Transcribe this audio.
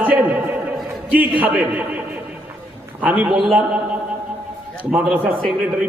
আছেন, কি খাবেন? আমি বললাম, মাদ্রাসার সেক্রেটারি।